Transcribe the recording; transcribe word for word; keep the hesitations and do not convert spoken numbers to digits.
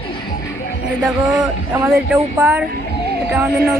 এই দেখো, আমাদের এটা উপার, এটা আমাদের নদী।